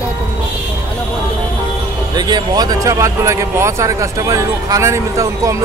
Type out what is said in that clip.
है, तो उन लोगों को पहुँचाना बहुत ज़रूरी है। देखिए बहुत अच्छा बात बोला कि बहुत सारे कस्टमर जिनको खाना नहीं मिलता उनको हम लोग।